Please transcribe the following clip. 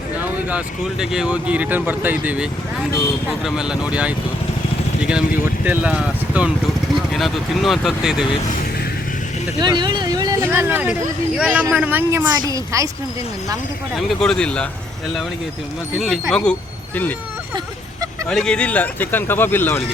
ನಾವು ಈಗ ಸ್ಕೂಲ್ ಡೇಗೆ ಹೋಗಿ ರಿಟರ್ನ್ ಬರ್ತಾ ಇದ್ದೇವೆ. ನಮ್ಮದು ಪ್ರೋಗ್ರಾಮ್ ಎಲ್ಲ ನೋಡಿ ಆಯಿತು. ಈಗ ನಮಗೆ ಹೊಟ್ಟೆ ಎಲ್ಲ ಹಸ್ತಾ ಉಂಟು, ಏನಾದರೂ ತಿನ್ನುವಂತ ಹೋಗ್ತಾ ಇದ್ದೇವೆ. ಇವ ನೋಡಿ, ಇವ ನಮ್ಮನ್ನು ಮಂಗೆ ಮಾಡಿ ಐಸ್ ಕ್ರೀಮ್ ತಿನ್ನು, ನಮ್ಗೆ ಕೂಡ. ನಮಗೆ ಕೊಡುದಿಲ್ಲ ಎಲ್ಲ ಅವಳಿಗೆ. ತಿನ್ಲಿ ಮಗು ತಿನ್ಲಿ. ಅವಳಿಗೆ ಇದಿಲ್ಲ, ಚಿಕನ್ ಕಬಾಬ್ ಇಲ್ಲ ಅವಳಿಗೆ.